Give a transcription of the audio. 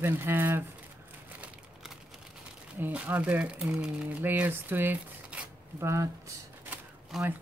Even have other layers to it, but I